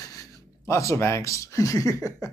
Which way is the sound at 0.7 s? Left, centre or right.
Left.